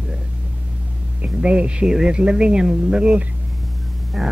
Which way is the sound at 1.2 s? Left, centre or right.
Right.